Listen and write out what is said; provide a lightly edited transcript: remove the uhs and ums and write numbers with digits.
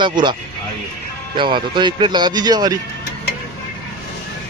है पूरा। क्या बात है, तो एक प्लेट लगा दीजिए हमारी।